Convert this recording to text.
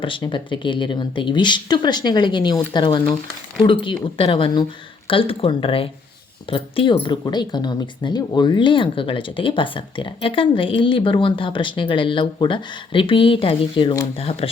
ಪ್ರಶ್ನೆ ಪತ್ರಿಕೆಯಲ್ಲಿರುವಂಥ ಇವಿಷ್ಟು ಪ್ರಶ್ನೆಗಳಿಗೆ ನೀವು ಉತ್ತರವನ್ನು ಹುಡುಕಿ ಉತ್ತರವನ್ನು ಕಲ್ತ್ಕೊಂಡ್ರೆ ಪ್ರತಿಯೊಬ್ಬರು ಕೂಡ ಇಕನಾಮಿಕ್ಸ್ನಲ್ಲಿ ಒಳ್ಳೆಯ ಅಂಕಗಳ ಜೊತೆಗೆ ಪಾಸಾಗ್ತೀರ. ಯಾಕಂದರೆ ಇಲ್ಲಿ ಬರುವಂತಹ ಪ್ರಶ್ನೆಗಳೆಲ್ಲವೂ ಕೂಡ ರಿಪೀಟಾಗಿ ಕೇಳುವಂತಹ ಪ್ರಶ್ನೆ.